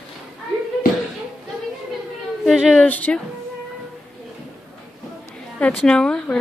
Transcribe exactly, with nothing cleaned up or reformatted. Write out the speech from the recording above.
Those are those two. That's Noah.